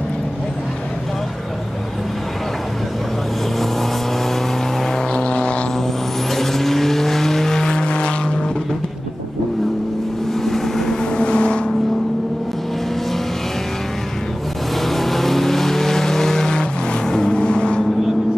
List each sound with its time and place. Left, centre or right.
5.1 s vehicle: left
6.3 s vehicle: centre; by 8.1 s left
10.4 s vehicle: centre
11.1 s vehicle: left
14.9 s vehicle: centre; by 17.8 s left